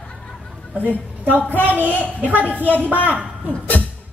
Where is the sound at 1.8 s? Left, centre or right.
Left.